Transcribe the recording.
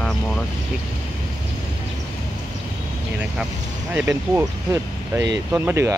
มอรัสติก นี่นะครับน่าจะเป็นผู้พืชไอ้ต้นมะเดื่อ